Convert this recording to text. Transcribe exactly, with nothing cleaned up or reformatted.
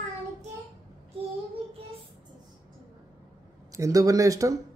എനിക്ക് എന്തു പൊന്നെ ഇഷ്ടം?